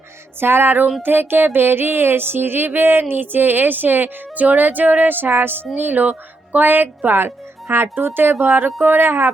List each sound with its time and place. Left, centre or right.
0.3 s speech: right
1.0 s music: right
5.7 s speech: right